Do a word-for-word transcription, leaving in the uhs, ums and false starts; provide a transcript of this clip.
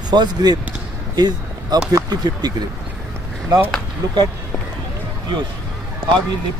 First grip is a fifty fifty grip. Now look at Piyush, how he lifts.